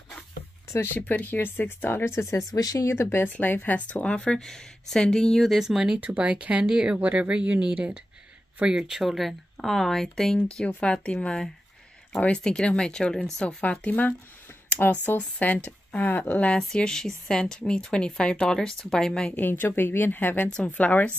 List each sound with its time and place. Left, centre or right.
0.9 s a woman's voice: left
2.1 s speech: left
3.3 s speech: left
4.4 s speech: centre
5.4 s speech: centre
5.9 s speech: right
6.6 s speech: centre
7.0 s speech: right; by 10.0 s centre
10.8 s speech: left
13.6 s a woman's voice: left
16.5 s speech: centre
19.3 s a woman's voice: left